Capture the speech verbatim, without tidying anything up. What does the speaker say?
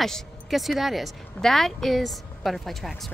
Gosh, guess who that is? That is Butterfly Tracks.